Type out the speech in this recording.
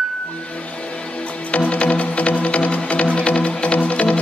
(no speech)